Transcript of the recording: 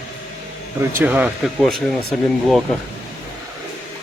Рычагах також і на сайлентблоках.